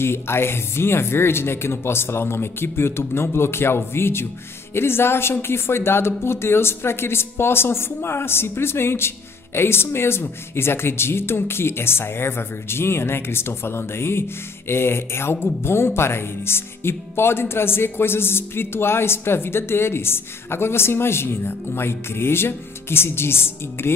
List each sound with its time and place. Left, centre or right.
0.0 s speech: left